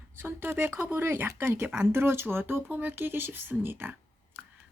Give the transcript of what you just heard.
손톱의 커브를 약간 이렇게 만들어 주어도 폼을 끼기 쉽습니다.